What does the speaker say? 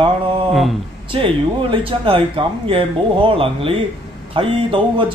咯。即係如果你真係咁嘅，冇可能你睇到嗰。